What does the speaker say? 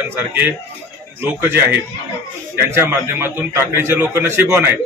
सारखे लोक जे आहेत त्यांच्या माध्यमातून टाकळीचे लोक नशीबवान आहेत.